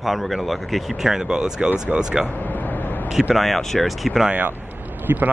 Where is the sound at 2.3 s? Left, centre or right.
Left.